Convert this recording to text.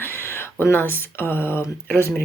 У нас розмір.